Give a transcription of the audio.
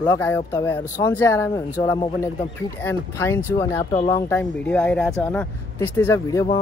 Vlog. I hope तपाईँहरू सन्चै आरामै हुन्छ होला। म पनि एकदम fit and fine छु। अनि after long time video आइरहेछ होइन, त्यस्तै छ भिडियो।